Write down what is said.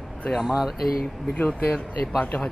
তো আমার এই ভিডিওতে এই পার্টে হয়তো।